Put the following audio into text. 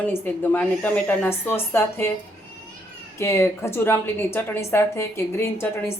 બની છે એકદમ. આને ટમેટાના સોસ સાથે કે ખજૂર આંબલીની ચટણી સાથે કે ગ્રીન ચટણી.